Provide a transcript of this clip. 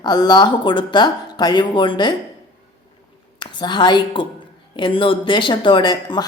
അള്ളാഹു കൊടുത്ത കഴിവുകൊണ്ട് സഹായിക്കും എന്ന ഉദ്ദേശത്തോടെ.